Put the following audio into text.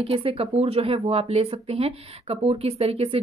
तरीके से कपूर जो है वो आप ले सकते हैं। कपूर किस तरीके से।